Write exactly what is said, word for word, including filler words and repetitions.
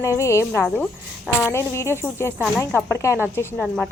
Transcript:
అనేవి ఏం రాదు. నేను వీడియో షూట్ చేస్తాను, ఇంక అప్పటికే ఆయన వచ్చేసిండు అనమాట.